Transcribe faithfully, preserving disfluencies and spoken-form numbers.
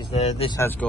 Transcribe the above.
There, this has got.